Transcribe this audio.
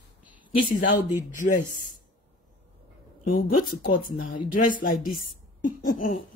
This is how they dress. You go to court now. You dress like this.